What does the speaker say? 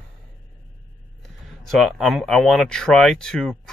So I want to try to